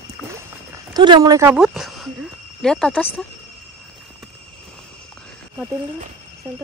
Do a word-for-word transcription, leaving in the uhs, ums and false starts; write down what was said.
Tuh udah mulai kabut. Lihat atas tuh. Matiin dulu.